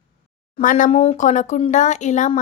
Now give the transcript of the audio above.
మనము కొనకుండా ఇలా.